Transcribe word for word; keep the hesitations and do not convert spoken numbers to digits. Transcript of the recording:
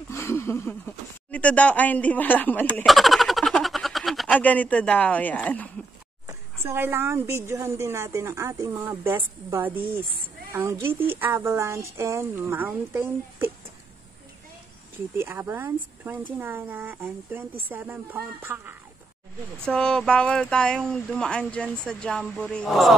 Dito daw, ay hindi pala mali. Ah, ganito daw, yan. So, kailangan videohan din natin ang ating mga best buddies. Ang G T Avalanche and Mountain Peak. G T Avalanche twenty-nine and twenty-seven point five. So, bawal tayong dumaan dyan sa Jamboree. Kasi